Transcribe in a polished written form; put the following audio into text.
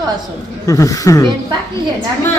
બેન પાકી છે.